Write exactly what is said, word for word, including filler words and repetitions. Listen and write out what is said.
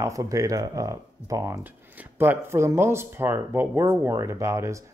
Alpha beta uh, bond. But for the most part, what we're worried about is